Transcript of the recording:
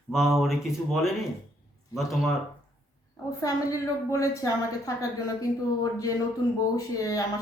বা ওরে কিছু বলেনি বা তোমার? ওর ফ্যামিলির লোক বলেছে আমাকে থাকার জন্য, কিন্তু ওর যে নতুন বউ সে আমার।